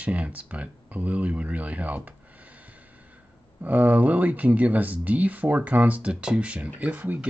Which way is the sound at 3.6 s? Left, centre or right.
Right.